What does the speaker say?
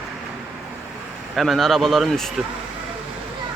Hemen arabaların üstü.